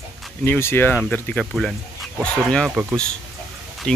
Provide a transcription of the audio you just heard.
Ini usia hampir 3 bulan. Posturnya bagus.